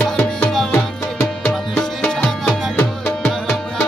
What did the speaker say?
(no speech)